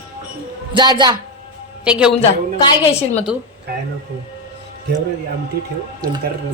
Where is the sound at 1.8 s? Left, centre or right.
Centre.